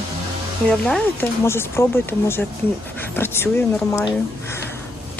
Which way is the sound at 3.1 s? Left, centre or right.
Centre.